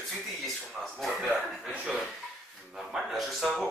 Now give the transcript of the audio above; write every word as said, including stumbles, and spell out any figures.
Цветы есть у нас. Вот, да. Ну что, нормально? Даже совок.